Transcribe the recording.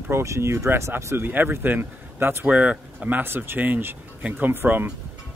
Approach and you address absolutely everything, that's where a massive change can come from.